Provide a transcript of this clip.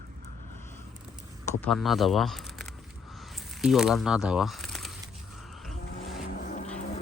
Kopanlar da var. İyi olanlar da var.